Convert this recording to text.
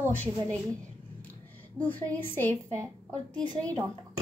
Washable है ये, दूसरा ये सेफ़ है और तीसरा ये नॉन।